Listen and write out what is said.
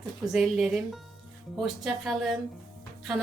Güzellerim. Hoşça kalın.